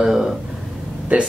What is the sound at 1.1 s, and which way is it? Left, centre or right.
Speech, right.